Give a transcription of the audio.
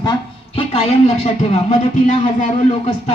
हे कायम लक्षात ठेवा. मदतीला हजारो लोक असतात.